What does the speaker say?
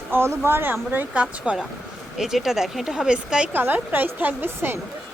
All over embroidery কাজ করা। এই যেটা দেখেন, এটা হবে sky colour, price থাকবে সেম।